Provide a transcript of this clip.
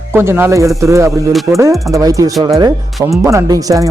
கொஞ்ச நாளில் எடுத்துரு அப்படின்னு சொல்லி போட்டு அந்த வைத்தியர் சொல்கிறாரு. ரொம்ப நன்றிங்க சாமி.